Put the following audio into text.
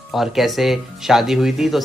और कैसे शादी हुई थी। तो।